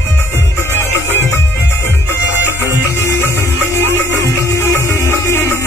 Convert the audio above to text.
(no speech)